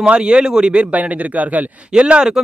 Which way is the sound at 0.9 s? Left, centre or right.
Right.